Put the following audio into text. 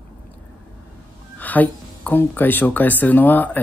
はい、今回紹介するのは、